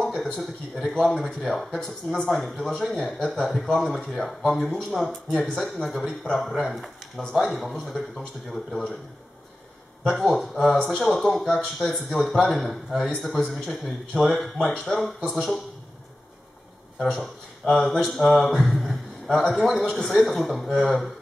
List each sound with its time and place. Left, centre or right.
0.0 s a man's voice: centre
6.0 s speech: centre
6.4 s a man's voice: centre
10.0 s a man's voice: centre
17.0 s a man's voice: centre